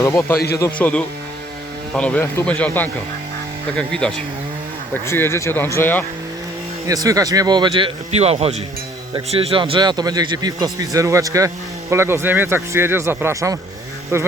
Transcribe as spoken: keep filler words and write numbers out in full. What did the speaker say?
Robota idzie do przodu. Panowie, tu będzie altanka. Tak jak widać. Jak przyjedziecie do Andrzeja, nie słychać mnie, bo będzie piła chodzi. Jak przyjedziecie do Andrzeja, to będzie gdzie piwko spić, zeróweczkę. Kolego z Niemiec, jak przyjedziesz, zapraszam. To już.